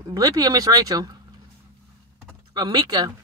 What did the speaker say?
Blippi or Miss Rachel? Or Mika?